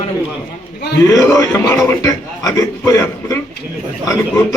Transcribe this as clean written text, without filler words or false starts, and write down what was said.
ఏదో విమానం అంటే అది ఎక్కిపోయారు మీరు, అది గుర్తు.